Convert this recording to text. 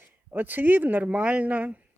Оцвів нормально.